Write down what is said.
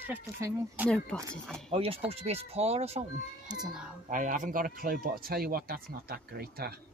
Thing. No potty. Oh, you're supposed to be its paw or something? I don't know. I haven't got a clue, but I tell you what, that's not that great, that.